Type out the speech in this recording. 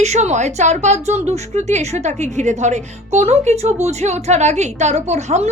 এই সময় 4-5 জন দুষ্কৃতী এসে তাকে ঘিরে ধরে। কোনো কিছু বুঝে ওঠার আগেই তার উপর হামলা।